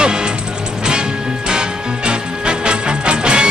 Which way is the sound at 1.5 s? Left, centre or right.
Right.